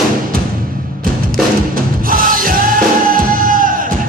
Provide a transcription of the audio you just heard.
Hayır!